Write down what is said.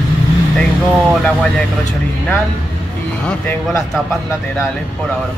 Tengo la guaya de croche original y tengo las tapas laterales por ahora.